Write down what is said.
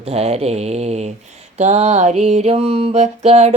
കാരിരുമ്പ്.